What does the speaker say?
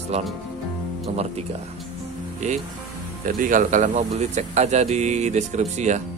Paslon nomor 3. Oke, jadi kalau kalian mau beli cek aja di deskripsi ya.